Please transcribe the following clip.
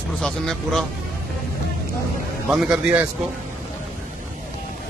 प्रशासन ने पूरा बंद कर दिया है इसको।